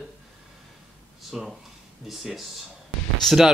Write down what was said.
Så vi ses. Så där.